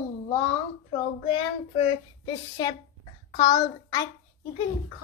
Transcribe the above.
Long program for the ship called, you can.